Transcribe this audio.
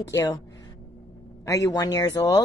Thank you. Are you 1 year old?